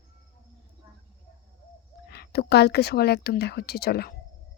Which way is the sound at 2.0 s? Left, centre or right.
Left.